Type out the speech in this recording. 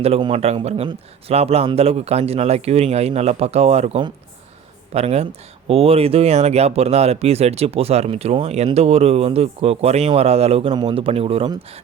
அளவுக்கு மாட்டுறாங்க பாருங்கள். ஸ்லாப்லாம் அந்தளவுக்கு காஞ்சி நல்லா க்யூரிங் ஆகி நல்லா பக்காவாக இருக்கும் பாருங்கள். ஒவ்வொரு இதுவும் எதனா கேப் இருந்தால் அதில் பீஸ் அடித்து பூச ஆரம்பிச்சிருவோம். எந்த ஒரு வந்து குறையும் வராத அளவுக்கு நம்ம வந்து பண்ணி கொடுக்குறோம்.